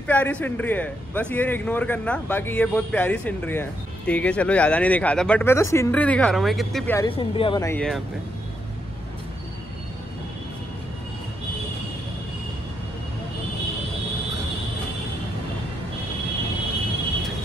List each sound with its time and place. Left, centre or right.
0.0 s speech: centre